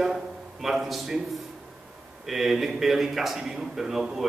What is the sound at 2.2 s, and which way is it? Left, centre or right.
A man's voice, centre.